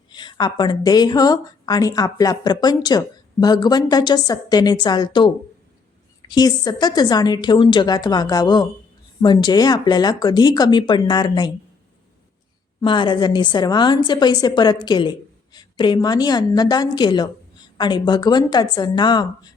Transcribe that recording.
आपण देह आणि आपला प्रपंच भगवंताच्या सत्तेने चालतो ही सतत जाणीव ठेवून जगात वागावं, म्हणजे आपल्याला कधी कमी पडणार नाही. महाराजांनी सर्वांचे पैसे परत केले, प्रेमाने अन्नदान केलं आणि भगवंताचं नाम.